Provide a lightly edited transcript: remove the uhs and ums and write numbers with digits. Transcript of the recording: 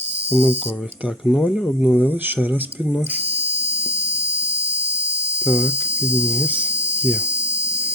Помилковий. Так, 0, обнулилось, ще раз підношу. Так, підніс, є.